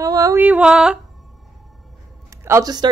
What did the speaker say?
Wah, wee, wah. I'll just start.